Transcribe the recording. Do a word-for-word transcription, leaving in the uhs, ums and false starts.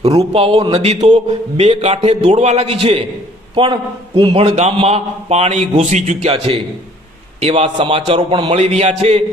રૂપાવો નદી તો બે કાંઠે દોડવા લાગી છે, પણ કુંભણ ગામમાં પાણી ઘૂસી ચૂક્યા છે એવા સમાચારો પણ મળી રહ્યા છે.